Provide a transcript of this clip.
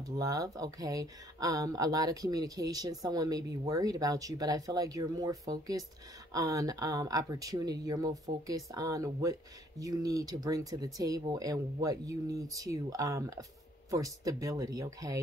Love, okay? A lot of communication. Someone may be worried about you, but I feel like you're more focused on opportunity. You're more focused on what you need to bring to the table and what you need to for stability, okay?